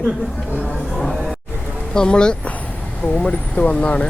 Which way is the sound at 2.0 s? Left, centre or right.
Centre.